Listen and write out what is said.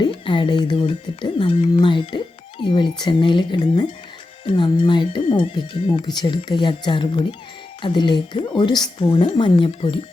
Add ചെയ്ത് കൊടുത്തിട്ട് നന്നായിട്ട് ഈ വെളിച്ചെണ്ണയിൽ കിടന്ന് നന്നായിട്ട് മൂപ്പിച്ചെടുക്കുക ഈ അച്ചാർ പൊടി. അതിലേക്ക് 1 സ്പൂണ് മഞ്ഞൾപ്പൊടി.